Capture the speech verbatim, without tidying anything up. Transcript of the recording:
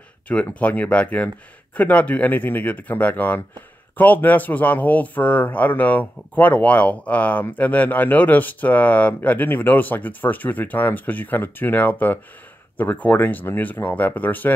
to it and plugging it back in. Could not do anything to get it to come back on. Called Nest, was on hold for, I don't know, quite a while. Um, and then I noticed, uh, I didn't even notice like the first two or three times because you kind of tune out the, the recordings and the music and all that, but they're saying